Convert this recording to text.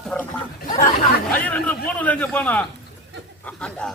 ஐயர் என்ற போனூல் எங்க போனா? ஆண்டா.